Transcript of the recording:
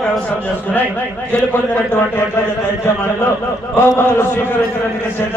కైవసం చేసుకున్నాయి. గెలుపొందినటువంటి ఎడ్ల జత యజమానులు బహుమతులు స్వీకరించడానికి.